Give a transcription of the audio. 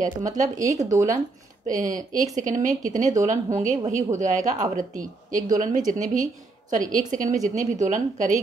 तो मतलब एक दोलन एक सेकंड में कितने दोलन होंगे वही हो जाएगा आवृत्ति। एक दोलन में जितने भी, सॉरी, एक सेकंड में जितने भी दोलन करेगी।